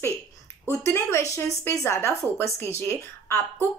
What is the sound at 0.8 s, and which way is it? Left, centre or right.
A woman's voice, left.